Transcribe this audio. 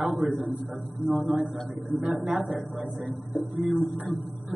Algorithms, but no, not exactly, method, right? Say, do you